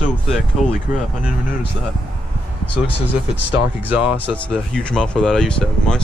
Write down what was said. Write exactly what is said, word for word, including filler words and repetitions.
So thick, holy crap, I never noticed that. So it looks as if it's stock exhaust. That's the huge muffler that I used to have in my